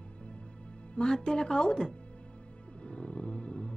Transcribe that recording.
මහත්තයලා කවුද?